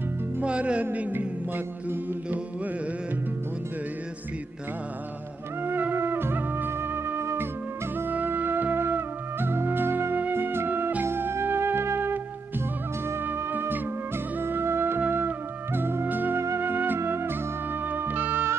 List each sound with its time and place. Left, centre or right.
0.4 s music: centre
1.1 s music: right
5.6 s music: right